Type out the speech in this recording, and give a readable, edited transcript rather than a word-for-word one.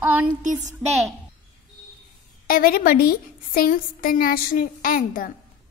On this day, everybody sings the national anthem.